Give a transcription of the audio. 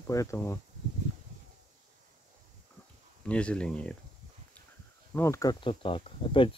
Поэтому не зеленеет. Ну вот как-то так. Опять.